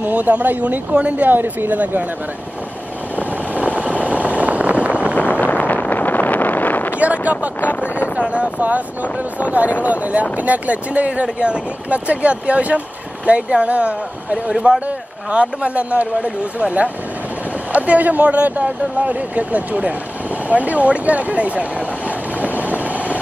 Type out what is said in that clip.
Smooth, നമ്മുടെ യൂണിക്കോണിന്റെ ആ ഒരു ഫീൽ എന്നൊക്കെ വേണേൽ പറയാം. ഗിയറൊക്കെ പക്കാ പ്രിസൈസ് ആണ്, ഫാസ്റ്റ് ന്യൂട്രൽസോ കാര്യങ്ങളോ ഒന്നുമില്ല. പിന്നെ ക്ലച്ചിന്റെ കേസ് എടുക്കുകയാണെങ്കിൽ ക്ലച്ചൊക്കെ അത്യാവശ്യം ലൈറ്റാണ്, ഒരുപാട് ഹാർഡുമല്ല എന്നാൽ ഒരുപാട് ലൂസുമല്ല, അത്യാവശ്യം മോഡറേറ്റ് ആയിട്ടുള്ള ഒരു ക്ലച്ച് കൂടെയാണ്. വണ്ടി ഓടിക്കാനൊക്കെ നൈസാണ് കേട്ടോ.